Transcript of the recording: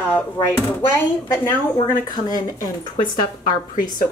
right away. But now we're gonna come in and twist up our pre-soaked